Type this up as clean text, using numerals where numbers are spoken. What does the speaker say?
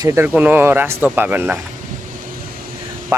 সেটার কোনো রাস্তা পাবেন না।